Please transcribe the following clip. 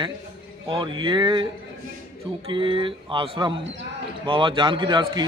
और ये चूँकि आश्रम बाबा जानकीदास की